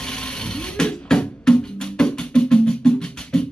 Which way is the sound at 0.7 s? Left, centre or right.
Centre.